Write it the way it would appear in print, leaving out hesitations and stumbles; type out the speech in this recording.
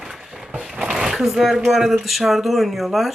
Kızlar bu arada dışarıda oynuyorlar.